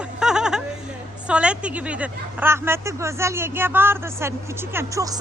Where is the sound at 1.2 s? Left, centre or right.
Centre.